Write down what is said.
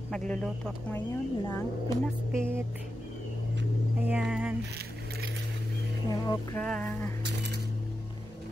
Magluluto ako ngayon ng pinakbet. Ayan. Yung okra.